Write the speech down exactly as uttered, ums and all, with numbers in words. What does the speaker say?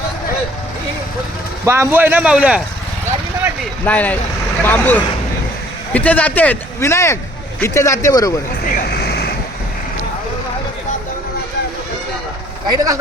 बांबू आहे ना माऊल्या? नाही नाही, बांबू इथे जाते विनायक, इथे जाते बरोबर. काही.